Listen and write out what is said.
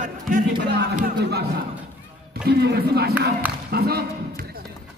Hindi pa nakakashoot kay Basha. Tinira si Basha. Pasok!